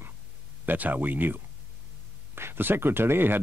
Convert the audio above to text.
That's how we knew. The secretary had